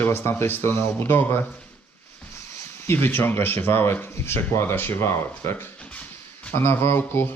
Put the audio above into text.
Trzeba z tamtej strony obudowę i wyciąga się wałek i przekłada się wałek, tak? A na wałku